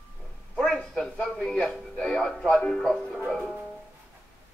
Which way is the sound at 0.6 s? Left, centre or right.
Centre.